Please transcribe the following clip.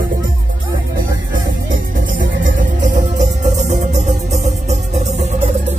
(no speech)